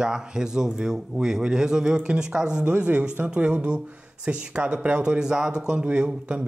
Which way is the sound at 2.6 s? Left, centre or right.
Right.